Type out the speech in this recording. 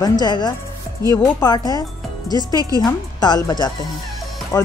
बन जाएगा। ये वो पार्ट है जिस पे कि हम ताल बजाते हैं। और।